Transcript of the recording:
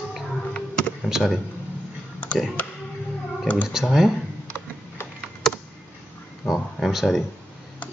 I'm sorry. Okay, we'll try. Oh, I'm sorry.